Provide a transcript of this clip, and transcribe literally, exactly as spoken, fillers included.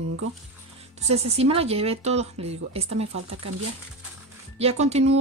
Entonces así me la llevé todo. Le digo, esta me falta cambiar. Ya continúo.